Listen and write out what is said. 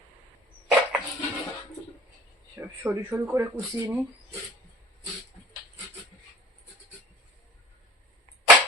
সব সরু সরু করে কুচিয়ে নিই।